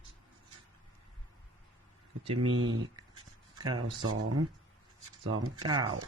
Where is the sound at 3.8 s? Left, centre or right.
Right.